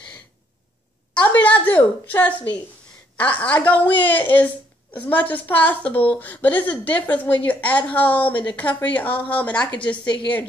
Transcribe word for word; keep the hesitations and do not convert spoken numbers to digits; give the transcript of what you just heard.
I mean, I do. Trust me. I, I go in as, as much as possible, but it's a difference when you're at home in the comfort of your own home, and I could just sit here and